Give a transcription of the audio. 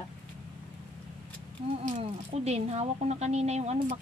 Ako din, hawak ko na kanina yung ano.